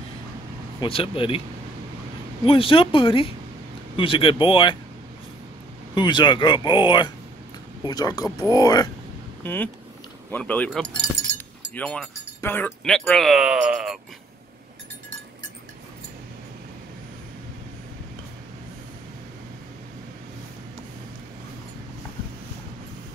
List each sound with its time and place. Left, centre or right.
0.7 s speech: left
2.4 s speech: left
5.9 s speech: centre